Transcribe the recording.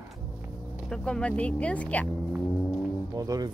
どこまで行くんすか。戻る。